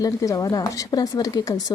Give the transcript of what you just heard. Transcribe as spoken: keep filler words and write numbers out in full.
రవాణా వృషభ రాశి వారికి కలిసి.